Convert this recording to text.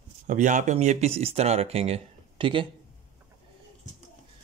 अब यहाँ पे हम ये पीस इस तरह रखेंगे, ठीक है।